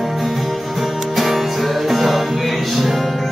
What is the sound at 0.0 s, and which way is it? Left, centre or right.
Music, centre.